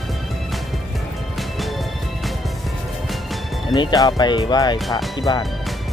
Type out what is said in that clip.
อันนี้จะเอาไปไหว้พระที่บ้าน